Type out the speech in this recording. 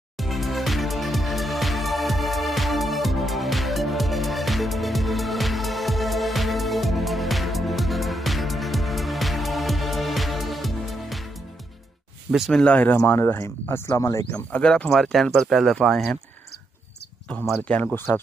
बिस्मिल्लाहिर्रहमानिर्रहीम। अस्सलाम वालेकुम। अगर आप हमारे चैनल पर पहली दफ़ा आए हैं तो हमारे चैनल को।